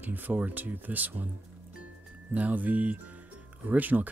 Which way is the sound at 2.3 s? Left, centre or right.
Right.